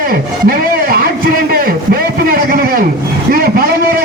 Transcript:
நிறைய ஆக்சிடென்ட் விபத்து நடக்குதுகள். இது பலமுறை.